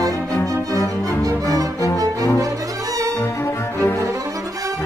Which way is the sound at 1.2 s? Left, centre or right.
Right.